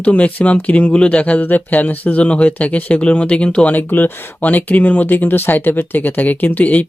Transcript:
Maximum ক্রিমগুলো দেখা যায় যে ফেয়ারনেসের জন্য হয়ে থাকে, সেগুলোর মধ্যে কিন্তু অনেক ক্রিমের মধ্যে কিন্তু সাইড এফেক্ট থেকে থাকে। কিন্তু এই